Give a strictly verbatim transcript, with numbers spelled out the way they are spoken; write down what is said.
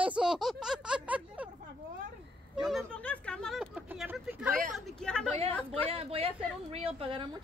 Eso. Por favor. No me pongas cámaras porque ya me picaron Voy a, donde quiera. Voy a, voy a, voy a hacer un reel para ganar mucho.